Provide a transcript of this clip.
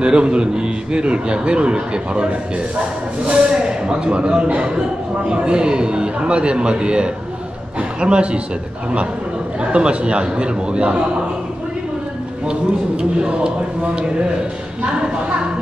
여러분들은 이 회를 그냥 회로 이렇게 바로 이렇게 먹지만은 이 회 이 한마디 한마디에 그 칼맛이 있어야 돼. 칼맛. 어떤 맛이냐, 이 회를 먹으면.